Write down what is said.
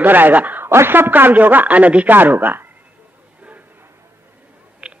उधर आएगा और सब काम जो होगा अनधिकार होगा।